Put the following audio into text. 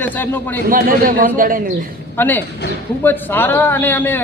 સાહેબનો પણ એક અને ખૂબ જ સારા અને અમે.